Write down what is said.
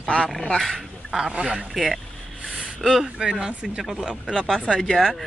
Parah, parah, kayak pengen langsung cepat lepas aja.